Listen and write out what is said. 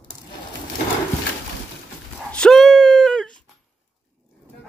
Sheesh.